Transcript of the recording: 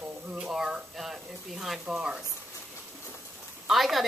Who are behind bars. I got